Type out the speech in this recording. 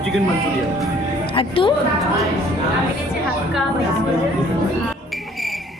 Chicken Manchurian. আর তুই? আমি নিয়েছি হাক্কা।